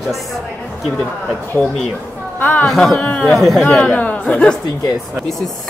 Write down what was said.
Just give them like whole meal. Ah, no. So just in case. This is